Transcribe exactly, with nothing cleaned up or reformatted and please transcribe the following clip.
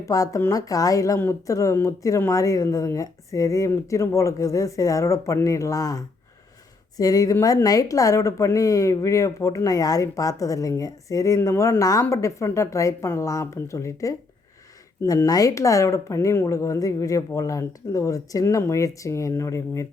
பார்த்தோம்னா காயெல்லாம் முத்துற முத்திர மாதிரி இருந்ததுங்க. சரி முத்திரும் போல இருக்குது, சரி அறுவடை பண்ணிடலாம். சரி இது மாதிரி நைட்டில் அறுவடை பண்ணி வீடியோ போட்டு நான் யாரையும் பார்த்ததில்லைங்க. சரி இந்த முறை நாம் டிஃப்ரெண்ட்டாக ட்ரை பண்ணலாம் அப்படின்னு சொல்லிட்டு இந்த நைட்டில் அறுவடை பண்ணி உங்களுக்கு வந்து வீடியோ போடலான்ட்டு இந்த ஒரு சின்ன முயற்சிங்க, என்னுடைய முயற்சி.